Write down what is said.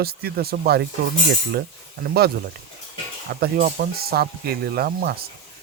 व्यवस्थित असं बारीक करून घेतलं आणि बाजूला ठेवलं. आता हे आपण साफ केलेला मासा.